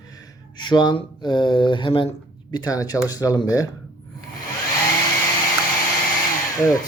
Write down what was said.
Şu an hemen bir tane çalıştıralım bir. Evet.